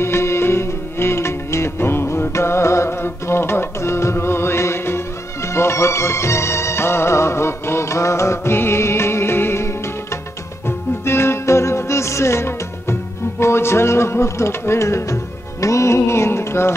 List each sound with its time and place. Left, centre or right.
0.0 s music: left
11.1 s music: left